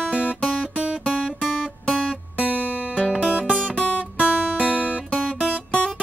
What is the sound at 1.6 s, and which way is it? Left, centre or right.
Guitar, right.